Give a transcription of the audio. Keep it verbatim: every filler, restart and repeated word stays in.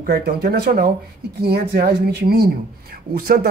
O cartão internacional e quinhentos reais limite mínimo. O Santander